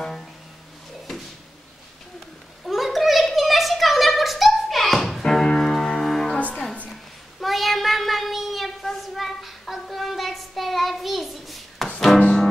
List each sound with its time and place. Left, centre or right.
0.0 s music: centre
2.6 s a sound: centre
6.9 s child singing: centre